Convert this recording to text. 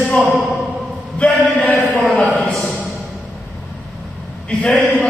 Δεν είναι εύκολο να βγεις. Οι θεοί του.